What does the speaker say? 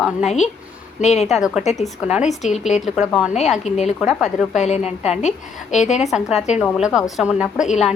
ఉన్నాయి. నేనైతే అదొకటే తీసుకున్నాను. ఈ స్టీల్ ప్లేట్లు కూడా బాగున్నాయి. ఆ గిన్నెలు కూడా 10 రూపాయలేనంట అండి. ఏదైనా సంక్రాంతి నోములకు అవసరం ఉన్నప్పుడు ఇలాంటి.